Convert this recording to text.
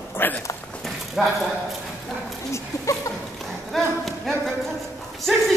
Grab it. 60.